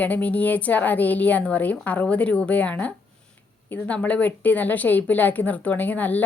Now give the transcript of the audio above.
Miniature aralia എന്ന് പറയും. 60 രൂപയാണ്. ഇത് നമ്മൾ വെട്ടി നല്ല ഷേപ്പിലാക്കി നിർത്തുവാണെങ്കിൽ നല്ല